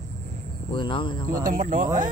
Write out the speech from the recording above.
Beunang eta. Tuh teh medok.